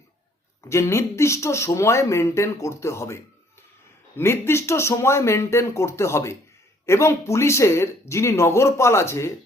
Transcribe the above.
যে নির্দিষ্ট সময় মেনটেন করতে হবে, নির্দিষ্ট সময় মেনটেন করতে হবে। এবং পুলিশের যিনি নগরপাল আছে,